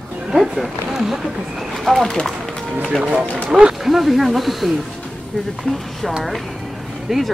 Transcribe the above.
That's it. Oh, look at this. I want this. Look, come over here and look at these. There's a pink shark. These are